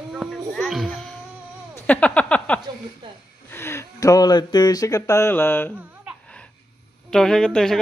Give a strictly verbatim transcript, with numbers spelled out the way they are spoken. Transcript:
Trâu là từ sẽ cái tơ là trâu sẽ cái tơ sẽ.